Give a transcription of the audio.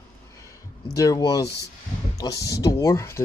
There was a store.